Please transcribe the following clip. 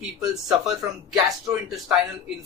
People suffer from gastrointestinal